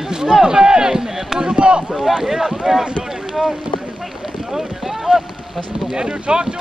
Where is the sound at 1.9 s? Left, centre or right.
Centre.